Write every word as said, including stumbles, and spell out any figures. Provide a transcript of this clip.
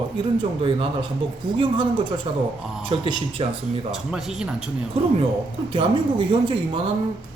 이런 정도의 난을 한번 구경하는 것조차도 아. 절대 쉽지 않습니다. 정말 희귀난초네요. 그럼요. 그럼 대한민국이 현재 이만한.